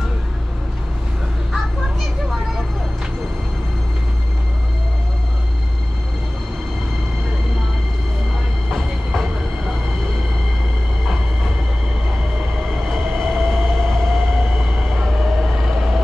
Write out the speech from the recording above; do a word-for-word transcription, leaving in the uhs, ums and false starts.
あ、こっち座れる。